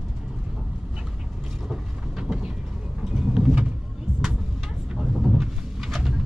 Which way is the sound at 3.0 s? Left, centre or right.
Centre.